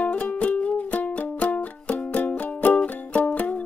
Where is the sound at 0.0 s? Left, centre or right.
Left.